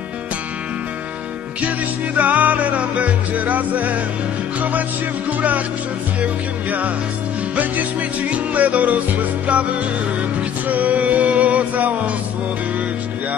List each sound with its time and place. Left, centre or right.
2.1 s music: right
6.2 s music: right
10.7 s music: right